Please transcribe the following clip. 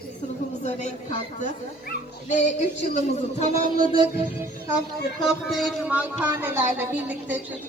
Sınıfımıza renk kattı. Ve 3 yılımızı tamamladık. Haftaya cuma karnelerle birlikte çocuk.